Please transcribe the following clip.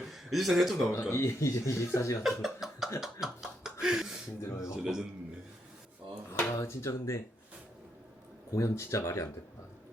24시간 좀 남았다. 이제 24시간 좀 힘들어요. 진짜 레전드네. 아, 진짜 근데 공연 진짜 말이 안 됐다.